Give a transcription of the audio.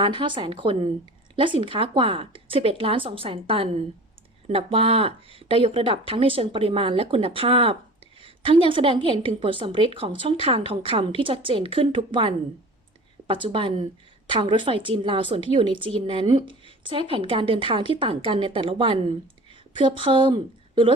500,000 คน และสินค้ากว่า 11 ล้าน2แสนตัน นับว่าได้ยกระดับทั้งในเชิงปริมาณและคุณภาพ ทั้งยังแสดงให้เห็นถึงผลสัมฤทธิ์ของช่องทางทองคำที่ชัดเจนขึ้นทุกวัน ปัจจุบันทางรถไฟจีนลาวส่วนที่อยู่ในจีนนั้น ใช้แผนการเดินทางที่ต่างกันในแต่ละวัน เพื่อเพิ่มหรือลด